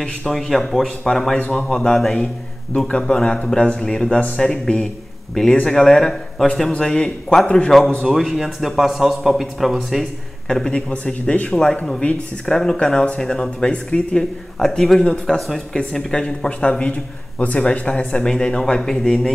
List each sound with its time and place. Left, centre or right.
0.0 s a man's voice: centre
10.5 s speech: centre
14.6 s speech: centre
16.9 s speech: left; by 19.3 s centre